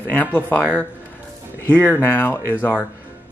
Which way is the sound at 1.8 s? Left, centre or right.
Left.